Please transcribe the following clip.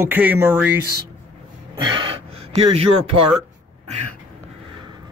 Okay, Maurice. Here's your part.